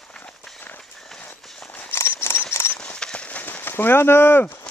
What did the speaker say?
Kom igen nu!